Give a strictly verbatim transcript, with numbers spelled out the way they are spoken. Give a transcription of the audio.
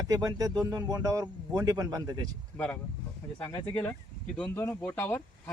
ते बनते दोन दोन बोंडावर बोंडे पण बनते त्याचे. बरोबर. म्हणजे सांगायचं गेलं की दोन दोन बोटावर.